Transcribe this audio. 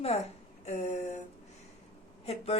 Mi? Hep böyle.